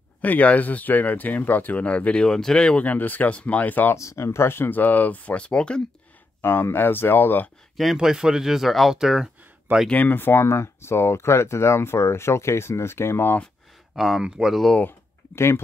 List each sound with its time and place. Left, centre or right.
0.2 s speech: left
2.9 s speech: left
3.9 s speech: left; by 5.8 s centre
6.4 s speech: left
7.7 s speech: centre
9.9 s speech: left
13.9 s speech: centre
15.3 s speech: left